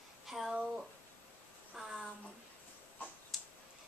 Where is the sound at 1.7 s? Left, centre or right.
Centre.